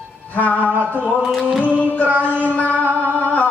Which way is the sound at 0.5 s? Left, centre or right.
Right.